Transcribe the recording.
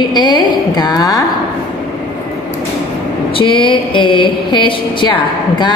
A ga, J A H ja, ga.